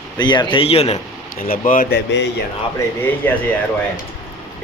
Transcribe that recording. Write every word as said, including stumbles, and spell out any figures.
તૈયાર થઈ ગયો ને એટલે બધા બે ગયા ને આપણે બે ગયા છે હારો.